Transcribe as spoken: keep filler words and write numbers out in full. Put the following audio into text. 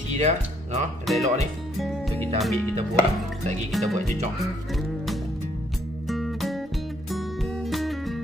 Dia, no, elok ni. So kita ambil, kita buat lagi, kita buat cucuk.